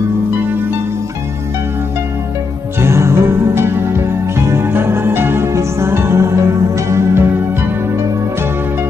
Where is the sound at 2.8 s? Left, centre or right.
Right.